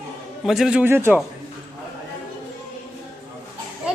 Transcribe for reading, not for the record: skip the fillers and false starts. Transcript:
ഉമ്മച്ചിനെ ചൂചി വെച്ചോ.